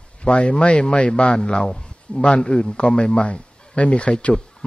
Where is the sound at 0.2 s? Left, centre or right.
Left.